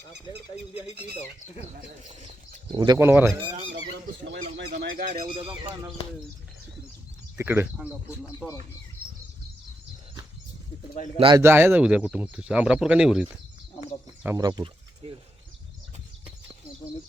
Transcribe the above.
उद्या कोण वार आहे? अमरापुरात दुसऱ्या बैलाला मैदान आहे, गाड्या उद्या जाऊन पाहणार. तिकडं. अंगापूरला आणि तोरातला. तिकडे जाईल. नाही, जायचं उद्या कुठं मग तुझं अमरापूर का नेवरीत? अमरापूर. अमरापूर. दोन्ही.